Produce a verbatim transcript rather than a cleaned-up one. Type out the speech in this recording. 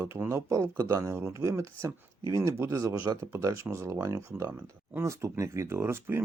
Виготовлена опалубка, даний ґрунт вимететься і він не буде заважати подальшому заливанню фундамента. У наступних відео розповім,